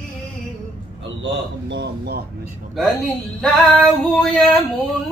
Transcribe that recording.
الله الله الله، ما شاء الله. بل الله يمن.